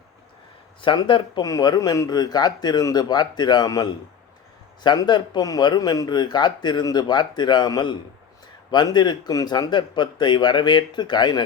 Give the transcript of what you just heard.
சந்தர்ப்பம் வருமென்று காத்திருந்து பார்த்திராமல், சந்தர்ப்பம் வருமென்று காத்திருந்து பார்த்திராமல் வந்திருக்கும் சந்தர்ப்பத்தை வரவேற்று காய்.